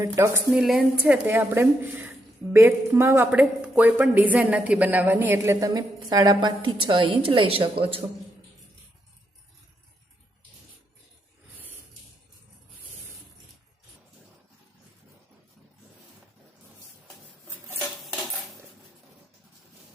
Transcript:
ટક્સની length છે તે આપણે બેકમાં આપણે કોઈ પણ ડિઝાઇન નથી બનાવવાની, એટલે તમે 5.5થી 6 ઇંચ લઈ શકો છો.